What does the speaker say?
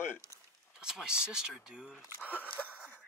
That's my sister, dude.